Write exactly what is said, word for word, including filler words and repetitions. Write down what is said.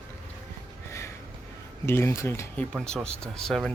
Greenfield ही पण स्वस्त आहे, सेवन.